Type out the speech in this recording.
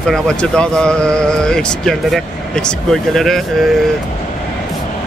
Fenerbahçe daha da eksik yerlere, eksik bölgelere.